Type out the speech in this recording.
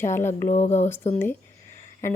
చాలా గ్లోగా వస్తుంది. అండ్.